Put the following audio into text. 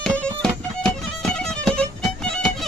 (no speech)